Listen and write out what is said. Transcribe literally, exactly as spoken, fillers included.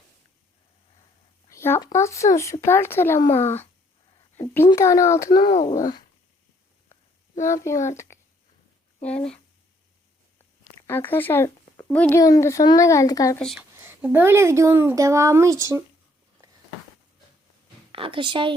Yapmazsın Supercell ama. Bin tane altınım oldu. Ne yapayım artık? Yani. Arkadaşlar, bu videonun da sonuna geldik arkadaşlar. Böyle videonun devamı için arkadaşlar.